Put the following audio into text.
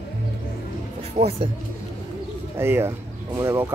Faz força. Aí, ó. Vamos levar o